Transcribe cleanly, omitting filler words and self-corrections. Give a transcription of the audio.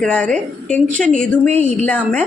Tension எதுவுமே இல்லாமல்.